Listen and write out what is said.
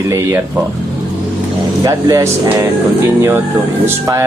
Layer po. And God bless and continue to inspire.